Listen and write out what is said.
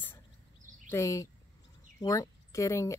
They weren't getting